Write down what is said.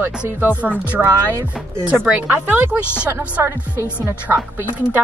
So you go from drive to brake. I feel like we shouldn't have started facing a truck, but you can